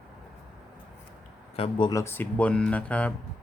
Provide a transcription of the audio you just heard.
ครับบวกหลัก10บนนะครับ